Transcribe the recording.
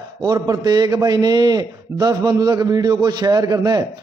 और प्रत्येक भाई ने 10 बंदों तक वीडियो को शेयर करना है।